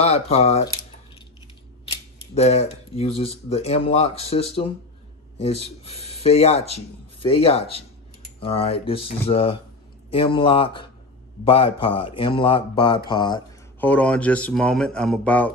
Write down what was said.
Bipod that uses the M-LOK system. It's Feyachi. All right, this is a M-LOK bipod. M-LOK bipod. Hold on just a moment. I'm about